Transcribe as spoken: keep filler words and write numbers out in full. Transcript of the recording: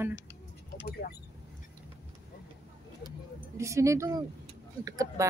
Di sini tuh deket banget.